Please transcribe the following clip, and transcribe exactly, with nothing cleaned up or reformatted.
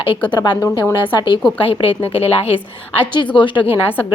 एकत्र बांधून ठेवण्यासाठी खूप काही प्रयत्न केलेला आहेस. आजचीच गोष्ट घेणार सगळे.